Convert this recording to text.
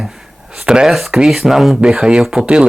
Стрес скрізь нам дихає в потилицю.